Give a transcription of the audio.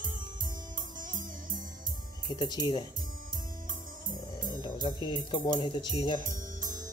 Hitachi này, đầu jack carbon Hitachi nhá.